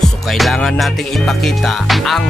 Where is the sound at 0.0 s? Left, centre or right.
Centre.